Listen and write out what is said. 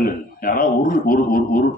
யாராவது ஒரு ஒரு ஒரு ஒரு.